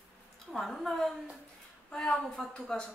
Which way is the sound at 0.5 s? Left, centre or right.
Centre.